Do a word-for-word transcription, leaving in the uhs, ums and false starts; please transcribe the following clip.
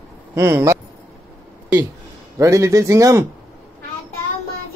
Ready little Singam. आता.